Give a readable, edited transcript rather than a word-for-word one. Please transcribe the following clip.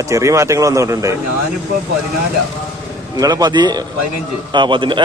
ചെറിയ മാറ്റങ്ങൾ വന്നിട്ടുണ്ട്. ഞാനിപ്പോ 14. നിങ്ങള് 15. ആ.